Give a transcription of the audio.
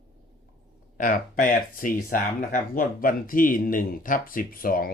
843นะครับงวดวันที่1/12